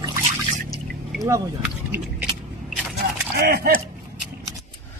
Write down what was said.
那不行。